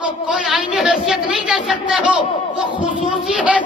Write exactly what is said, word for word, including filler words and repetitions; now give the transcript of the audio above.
को कोई आईनी हैसियत नहीं दे सकते हो, वो खुसूसी है।